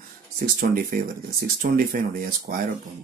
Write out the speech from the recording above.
625 வருது. 625 square root வந்து.